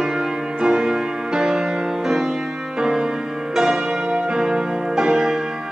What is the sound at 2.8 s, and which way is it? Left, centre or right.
Music, centre.